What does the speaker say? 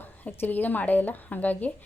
Actually ಏನೂ ಮಾಡೇ ಇಲ್ಲ, ಹಾಗಾಗಿ.